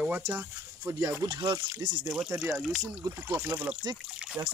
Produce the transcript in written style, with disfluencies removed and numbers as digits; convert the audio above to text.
Water for their good health. This is the water they are using. Good people of Novel Optique.